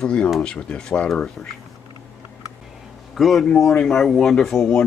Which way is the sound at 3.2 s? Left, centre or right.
Centre.